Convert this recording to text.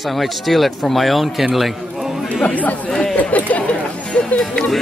I might steal it for my own kindling.